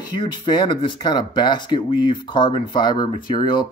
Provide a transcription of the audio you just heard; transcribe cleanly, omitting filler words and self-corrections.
Huge fan of this kind of basket weave carbon fiber material.